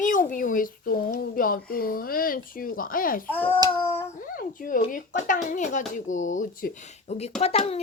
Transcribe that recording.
비요비요했어. 우리 아들 지우가 아야 했어. 지우 여기 꽈당 해가지고, 그치? 여기 꽈당.